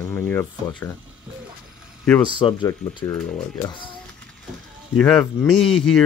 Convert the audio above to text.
I mean, you have Fletcher. You have a subject material, I guess. You have me here.